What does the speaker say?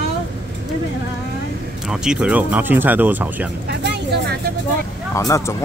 然后鸡腿肉，然后青菜都有炒香。白饭一个嘛，对不对？好，那总共。